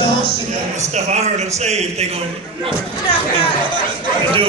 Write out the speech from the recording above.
The stuff I heard him say, if they gonna do.